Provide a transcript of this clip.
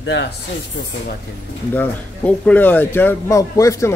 Да, също основателно. Да. Колко лева е тя? Малко по-евтина.